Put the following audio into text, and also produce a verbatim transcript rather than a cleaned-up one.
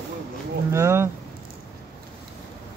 No.